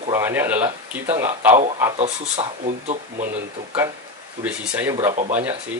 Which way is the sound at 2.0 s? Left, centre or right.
Right.